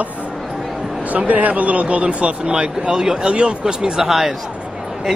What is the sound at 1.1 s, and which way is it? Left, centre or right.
Speech, right.